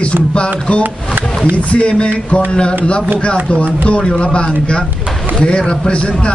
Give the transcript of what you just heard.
Sul palco insieme con l'avvocato Antonio Labanca, che è rappresentante.